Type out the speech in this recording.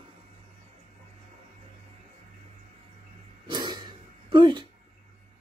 But.